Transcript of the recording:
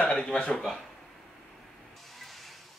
からいきましょうか。